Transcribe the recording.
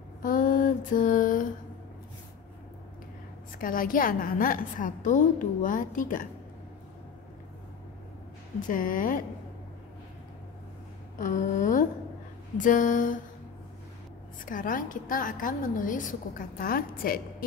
E, Z. Sekali lagi anak-anak, 1, 2, 3. Z, E, Z. Sekarang kita akan menulis suku kata Z.